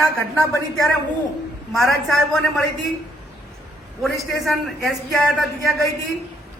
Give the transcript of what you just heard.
આ ઘટના બની ત્યારે હું મહારાજ સાહેબોને મળી હતી, police station SP આવ્યા હતા ત્યાં ગઈ હતી.